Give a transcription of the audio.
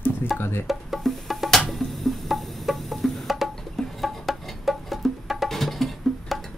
追加で。